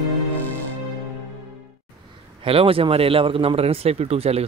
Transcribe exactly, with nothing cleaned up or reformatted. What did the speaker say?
Hello മച്ചന്മാരെ, എല്ലാവർക്കും നമ്മുടെ runs life YouTube ചാനലിലേക്ക്.